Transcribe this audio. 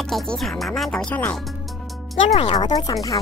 杞子茶慢慢倒出嚟，因為我都浸泡。